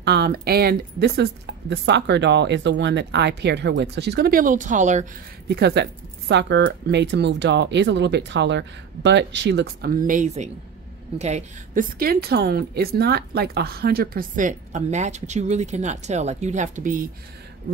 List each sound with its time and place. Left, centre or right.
0.0 s speech: right
5.5 s a woman's voice: right